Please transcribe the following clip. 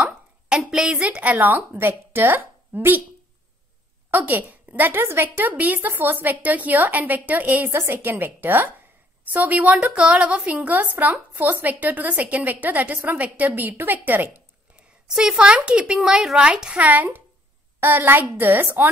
And place it along vector B. Okay, that is vector B is the first vector here and vector A is the second vector. So we want to curl our fingers from first vector to the second vector, that is from vector B to vector A. So if I am keeping my right hand like this on